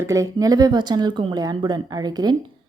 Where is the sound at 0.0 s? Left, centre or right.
Centre.